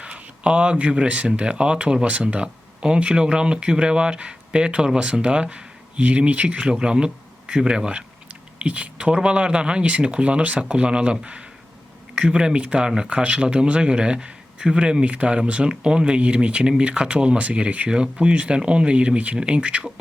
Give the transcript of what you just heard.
A gübresinde, A torbasında 10 kilogramlık gübre var. B torbasında 22 kilogramlık gübre var. İki torbalardan hangisini kullanırsak kullanalım gübre miktarını karşıladığımıza göre gübre miktarımızın 10 ve 22'nin bir katı olması gerekiyor. Bu yüzden 10 ve 22'nin en küçük